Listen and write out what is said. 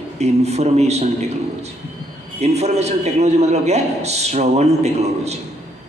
Information technology. Information technology मतलब क्या है? श्रवण टेक्नोलॉजी।